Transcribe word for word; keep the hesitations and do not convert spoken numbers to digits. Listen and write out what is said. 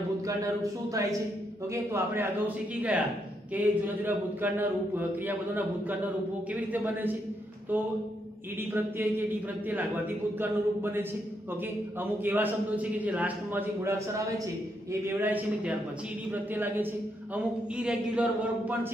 ભૂતકાળના રૂપ શું થાય છે? ઓકે, તો આપણે અગાઉ શીખી ગયા કે જુદા જુદા ભૂતકાળના રૂપ, ક્રિયાપદોના ભૂતકાળના રૂપો કેવી રીતે બને છે. તો ઈડી પ્રત્યય કે ડી પ્રત્યય લાગવાથી ભૂતકાળનું રૂપ બને છે. ઓકે, અમુક એવા શબ્દો છે કે જે લાસ્ટમાં જે મૂળાક્ષર આવે છે એ બેવડાય છે ને ત્યાર પછી ઈડી પ્રત્યય લાગે છે. અમુક ઇરેગ્યુલર વર્બ પણ છે.